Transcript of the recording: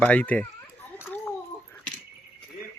बाई ते.